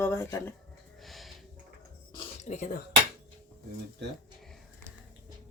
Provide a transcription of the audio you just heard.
বাবা, এখানে রেখে দাও। মিনিটটা।